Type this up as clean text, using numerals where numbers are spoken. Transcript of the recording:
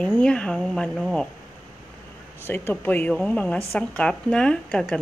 Pininyahang manok. So ito po yung mga sangkap na gagamitin.